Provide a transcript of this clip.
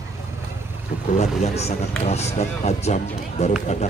Pukulan yang sangat keras dan tajam daripada.